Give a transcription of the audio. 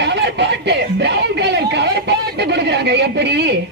Cover போட்டு, brown colour cover போட்டு கொடுக்குறாங்க. எப்படி?